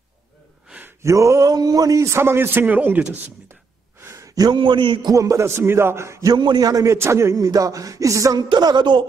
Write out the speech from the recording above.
영원히 사망의 생명으로 옮겨졌습니다. 영원히 구원받았습니다. 영원히 하나님의 자녀입니다. 이 세상 떠나가도